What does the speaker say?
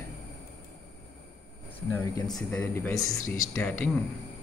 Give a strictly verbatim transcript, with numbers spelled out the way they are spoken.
So now you can see that the device is restarting.